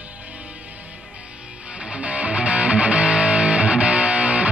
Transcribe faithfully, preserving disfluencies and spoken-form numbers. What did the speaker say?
(no speech)